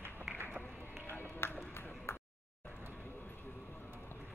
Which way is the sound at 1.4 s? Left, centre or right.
Left.